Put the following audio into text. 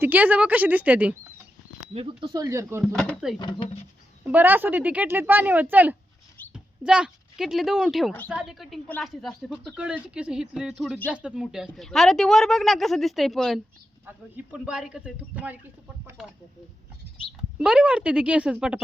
ती केस बघ कशी दिसते ती. मी फक्त सोल्जर करतो, तेच आहे ती, हो. बरं असू दे, ती केटलीत पाणी होत, चल जा, केटली धुवून ठेव. आणि साधे कटिंग पण अशीच असते, फक्त कडेचे केस हितले थोडे जास्तच मोठे असतात. अरे ती वर बघ ना कसं दिसतंय पण. अगं ही पण बारीकच आहे, फक्त माझे केस पटपट वाढतात. बरी वाटते ती केसच पटपट.